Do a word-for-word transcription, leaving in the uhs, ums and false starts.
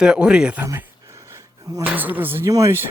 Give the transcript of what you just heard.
Теоретами. Можна сказати, займаюся.